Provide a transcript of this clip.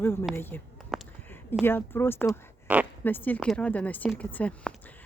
Ви в мене є. Я просто настільки рада, настільки це.